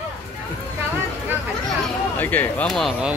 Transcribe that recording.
Okay, one more, one.